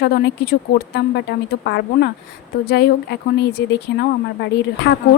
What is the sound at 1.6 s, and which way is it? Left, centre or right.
Speech, left.